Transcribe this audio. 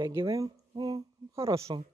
Вытягиваем. О, хорошо.